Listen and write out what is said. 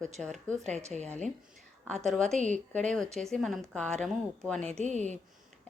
వచ్చే వరకు ఫ్రై చేయాలి. ఆ తర్వాత ఇక్కడే వచ్చేసి మనం కారము, ఉప్పు అనేది.